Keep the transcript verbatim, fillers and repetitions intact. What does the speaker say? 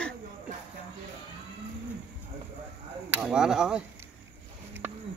បានអស់ហើយ។